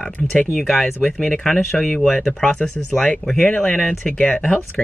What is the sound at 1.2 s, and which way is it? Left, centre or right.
Speech, centre.